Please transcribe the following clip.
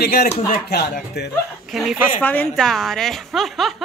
Spiegare cos'è character. Che mi fa spaventare.